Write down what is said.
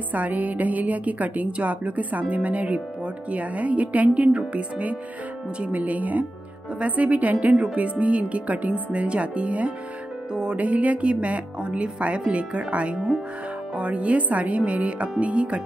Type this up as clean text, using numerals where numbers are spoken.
सारे डहेलिया की कटिंग जो आप लोग के सामने मैंने रिपोर्ट किया है, ये 10-10 रुपीज़ में मुझे मिले हैं। तो वैसे भी 10-10 रुपीज़ में ही इनकी कटिंग्स मिल जाती है। तो डहेलिया की मैं ओनली 5 लेकर आई हूँ और ये सारे मेरे अपने ही कटिंग।